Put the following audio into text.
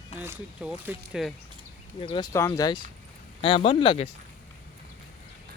અહીંયા શું છે? ઓફિસ છે. એક રસ્તો આમ જાય છે, અહીંયા બંધ લાગે છે.